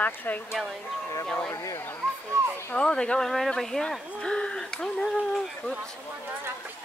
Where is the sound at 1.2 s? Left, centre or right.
Centre.